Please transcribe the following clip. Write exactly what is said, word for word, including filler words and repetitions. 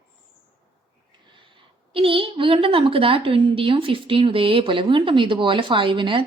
ഇനി വീണ്ടും നമുക്കിതാ ട്വൻറ്റിയും ഫിഫ്റ്റീനും ഇതേപോലെ വീണ്ടും ഇതുപോലെ ഫൈവിന്.